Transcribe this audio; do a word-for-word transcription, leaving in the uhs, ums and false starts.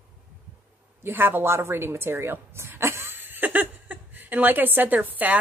You have a lot of reading material. And like I said, they're fabulous.